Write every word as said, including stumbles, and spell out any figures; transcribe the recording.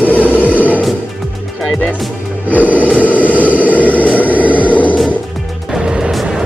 Try this.